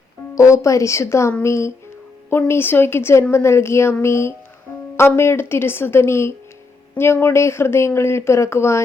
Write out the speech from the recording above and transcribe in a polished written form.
ഓ പരിശുദ്ധ അമ്മേ, ഉണ്ണീശോയ്ക്ക് ജന്മം നൽകിയ അമ്മേ, അമ്മയുടെ തിരുസുതനെ ഞങ്ങളുടെ ഹൃദയങ്ങളിൽ പിറക്കുവാൻ.